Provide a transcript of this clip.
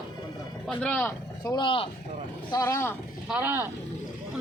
15, 16, 17, 18।